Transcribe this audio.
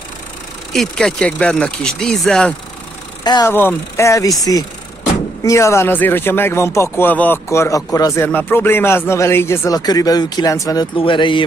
Itt ketyeg benne a kis dízel, el van, elviszi. Nyilván azért, hogyha meg van pakolva, akkor azért már problémázna vele, így ezzel a körülbelül 95 lóerejével.